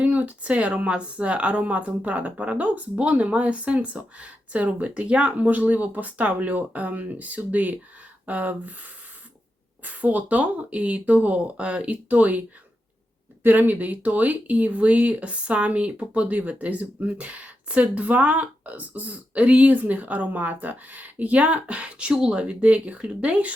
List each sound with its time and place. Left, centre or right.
0.0 s speech: right
9.8 s speech: right